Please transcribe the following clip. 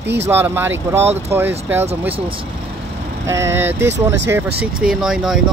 Diesel automatic with all the toys, bells and whistles. This one is here for 16,999.